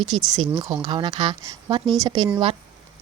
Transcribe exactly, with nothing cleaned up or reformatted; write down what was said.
วิจิตรศิลป์ของเขานะคะ วัดนี้จะเป็นวัด